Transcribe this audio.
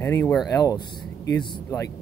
Anywhere else is like